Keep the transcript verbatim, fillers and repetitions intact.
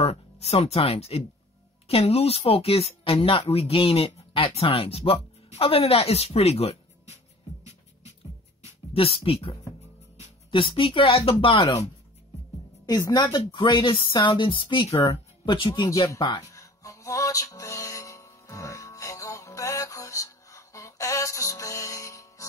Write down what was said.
Sometimes it can lose focus and not regain it at times. But other than that, it's pretty good. The speaker. The speaker at the bottom is not the greatest sounding speaker, but you can get by. I want you, babe. All right. Ain't going backwards, won't ask for space.